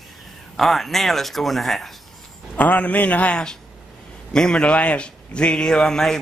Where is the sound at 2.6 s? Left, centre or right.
Centre.